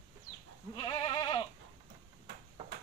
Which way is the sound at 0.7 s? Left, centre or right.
Centre.